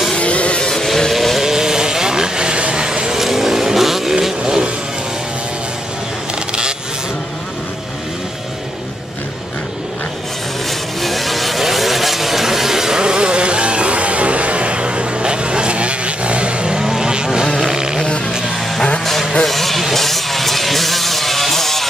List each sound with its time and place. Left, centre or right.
0.2 s vehicle: left
0.6 s vehicle: centre
1.4 s vehicle: centre
4.1 s vehicle: centre
11.0 s vehicle: centre
17.6 s buzz: centre
19.4 s a sound: centre